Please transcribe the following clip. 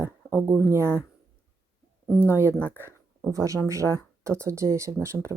Ogólnie, no jednak uważam, że to, co dzieje się w naszym